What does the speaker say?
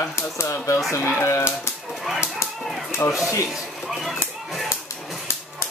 That's a Belsamira. Oh shit.